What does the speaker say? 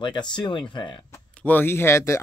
Like a ceiling fan. Well, he had the